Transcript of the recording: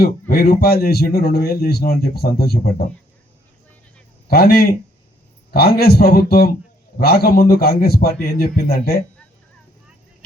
1000 రూపాయలు చేసిండు, 2000 చేసినాం అని చెప్పి సంతోషపడ్డాం. కానీ కాంగ్రెస్ ప్రభుత్వం రాకముందు కాంగ్రెస్ పార్టీ ఏం చెప్పిందంటే,